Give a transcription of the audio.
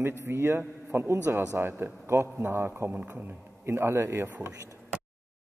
Damit wir von unserer Seite Gott nahe kommen können, in aller Ehrfurcht.